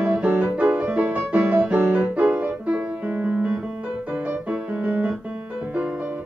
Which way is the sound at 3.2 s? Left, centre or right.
Right.